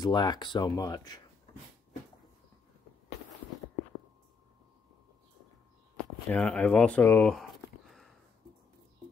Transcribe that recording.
Lack so much. Yeah, I've also